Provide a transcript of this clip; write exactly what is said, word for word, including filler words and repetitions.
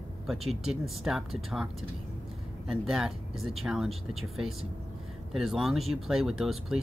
But you didn't stop to talk to me. And that is the challenge that you're facing. That as long as you play with those police